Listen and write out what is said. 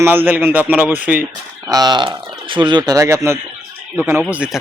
মাল দিলে কিন্তু আপনার অবশ্যই সূর্য ওঠার আগে আপনার দোকানে উপস্থিত থাকতে।